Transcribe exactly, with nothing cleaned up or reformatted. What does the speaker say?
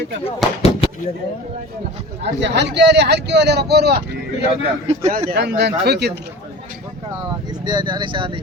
हलकी आली, हलकी वाल्याला बोलवा. दन दन ठोकीत.